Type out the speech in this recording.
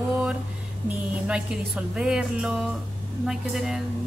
Ni no hay que disolverlo, no hay que tener.